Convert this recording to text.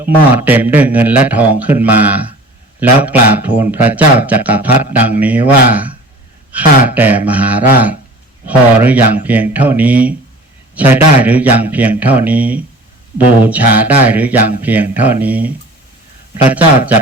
หม้อเต็มด้วยเงินและทองขึ้นมา แล้วกราบทูลพระเจ้าจักรพรรดิดังนี้ว่า ข้าแต่มหาราช พอหรือยังเพียงเท่านี้ ใช้ได้หรือยังเพียงเท่านี้ บูชาได้หรือยังเพียงเท่านี้ พระเจ้าจัก